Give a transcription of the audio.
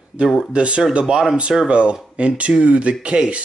the bottom servo into the case.